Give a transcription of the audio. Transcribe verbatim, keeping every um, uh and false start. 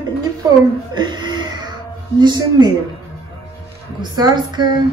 Не помню. Не шинель. Гусарская.